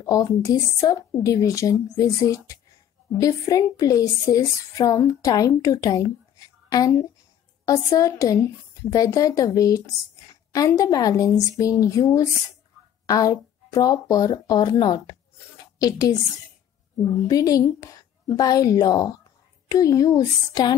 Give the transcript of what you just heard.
Of this subdivision visit different places from time to time and ascertain whether the weights and the balance being used are proper or not. It is binding by law to use standard.